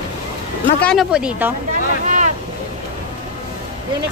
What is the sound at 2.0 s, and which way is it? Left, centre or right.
Boat, right.